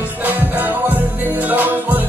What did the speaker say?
Stand down, why the niggas always wanna